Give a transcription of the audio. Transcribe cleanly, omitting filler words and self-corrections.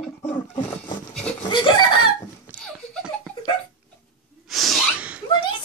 What is